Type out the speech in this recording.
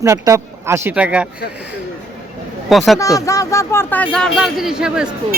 আপনারটা 80 টাকা, 75। যার যার পড়তায় যার যার জিনিসে বেচবো।